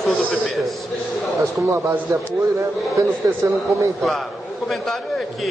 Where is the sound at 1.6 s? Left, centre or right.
Right.